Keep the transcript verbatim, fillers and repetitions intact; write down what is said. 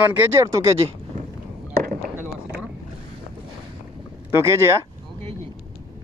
one kilogram or two kilograms? Dalawa siguro. two kilograms ah? two kilograms.